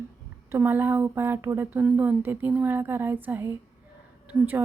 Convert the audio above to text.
तुम्हाला हा उपाय आठवड्यातून 2 ते 3 वेळा करायचा आहे. तुमची.